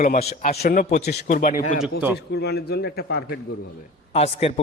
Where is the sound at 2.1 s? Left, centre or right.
Left.